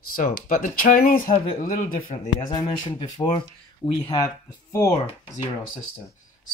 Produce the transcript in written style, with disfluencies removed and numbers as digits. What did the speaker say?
So, but the Chinese have it a little differently. As I mentioned before, we have the 4-0 system.